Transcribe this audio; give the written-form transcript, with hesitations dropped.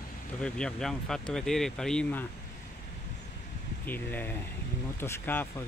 Dove vi abbiamo fatto vedere prima il motoscafo